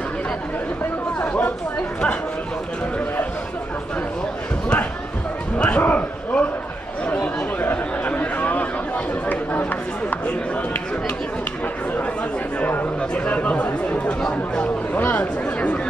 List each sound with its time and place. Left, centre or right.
1.2 s chatter: centre
5.6 s a sound: centre
7.6 s chatter: left
12.5 s speech: left